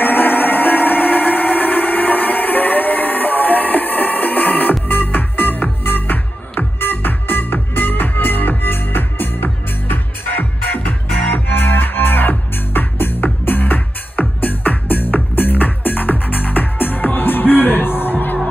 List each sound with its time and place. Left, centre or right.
0.0 s music: left